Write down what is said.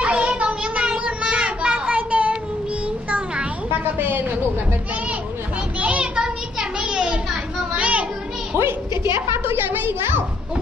ตรงนี้มันมืดมาก ปลากระเบนบินตรงไหน ปลากระเบนน่ะลูกน่ะเป็นแบนๆตรงนู้นเนี่ยค่ะ นี่ต้นนี้จะไม่หน่อยมามาดูนี่ เฮ้ยเจ๊เจ๊ปลาตัวใหญ่มาอีกแล้ว